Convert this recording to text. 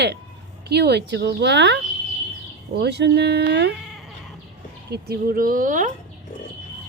কি হয়েছে বাবা? ও সোনা, কিটি বুড়ো।